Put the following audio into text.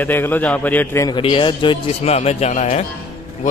ये देख लो जहाँ पर ये ट्रेन खड़ी है जो जिसमें हमें जाना है। वो।